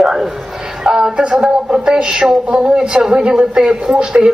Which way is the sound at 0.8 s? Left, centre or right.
Right.